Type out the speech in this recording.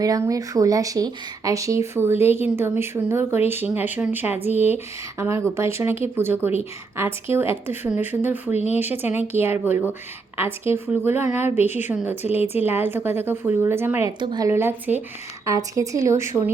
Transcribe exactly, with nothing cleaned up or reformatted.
রঙের ফুল আসে, আর সেই ফুল দিয়ে কিন্তু আমি সুন্দর করে সিংহাসন সাজিয়ে আমার গোপাল সোনাকে পুজো করি। আজকেও এত সুন্দর সুন্দর ফুল নিয়ে এসেছে না কি আর বলবো। আজকের ফুলগুলো আমার বেশি সুন্দর ছিল। এই যে লাল থোকা থোকা ফুলগুলো যে আমার এত ভালো লাগছে। আজকে ছিল শনি।